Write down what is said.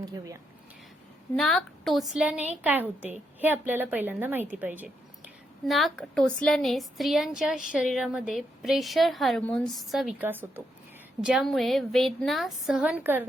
घेऊया. नाक टोचल्याने काय होते हे आपल्याला पहिल्यांदा माहिती पाहिजे. नाक टोचल्याने स्त्रियांच्या शरीरामध्ये प्रेशर हार्मोन्सचा विकास होतो, ज्यामुळे वेदना सहन.